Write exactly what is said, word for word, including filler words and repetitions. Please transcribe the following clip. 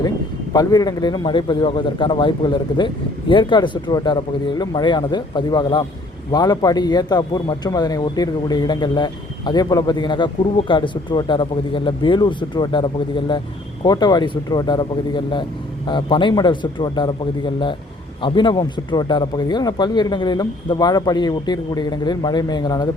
பல்வேறு இடங்களிலும் மழை பதிவாகுவதற்கான வாய்ப்புகள் இருக்குது. ஏற்காடு சுற்று வட்டார பகுதிகளிலும் மழையானது பதிவாகலாம். வாழப்பாடி, ஏத்தாப்பூர் மற்றும் அதனை ஒட்டியிருக்கக்கூடிய இடங்களில், அதே போல் பார்த்திங்கனாக்கா குருவுக்காடு சுற்று வட்டார பகுதிகளில், பேலூர் சுற்று வட்டார பகுதிகளில், கோட்டவாடி சுற்று வட்டார பகுதிகளில், பனைமடல் சுற்று வட்டார பகுதிகளில், அபிநவம் சுற்று வட்டார பகுதிகள் என பல்வேறு இடங்களிலும் இந்த வாழப்பாடியை ஒட்டியிருக்கக்கூடிய இடங்களில் மழை மேகங்களானது.